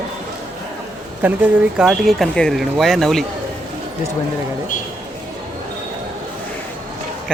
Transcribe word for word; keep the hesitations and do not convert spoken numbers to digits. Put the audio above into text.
ಕನಕಗಿರಿ, ಕಾರಟಗಿ, ಕನಕಗಿರಿ ವಯ Navali. Just ಬಂದಿರೋ ಗಾಡಿ.